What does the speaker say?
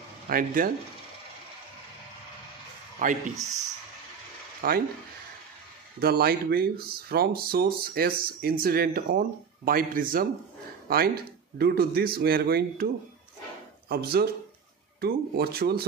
and then eyepiece, and the light waves from source S incident on biprism, and due to this we are going to observe two virtual